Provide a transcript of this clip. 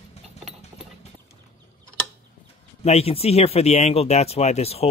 Now you can see here for the angle, that's why this hole